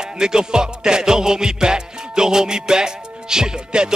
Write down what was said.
Nigga, fuck that, don't hold me back, don't hold me back. Shit, that.